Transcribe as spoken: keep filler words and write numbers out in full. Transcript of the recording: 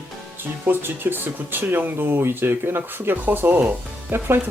지포스 지티엑스 구백칠십도 이제 꽤나 크게 커서 backlight.